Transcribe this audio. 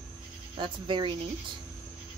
That's very neat.